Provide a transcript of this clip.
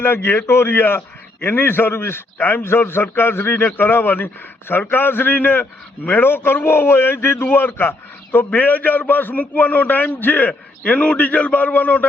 ગેટો રહ્યા એની સર્વિસ ટાઈમસર સરકારશ્રીને કરાવવાની. સરકારશ્રીને મેળો કરવો હોય અહીંથી દ્વારકા તો 2000 બસ મૂકવાનો ટાઈમ છે, એનું ડીઝલ બાળવાનો.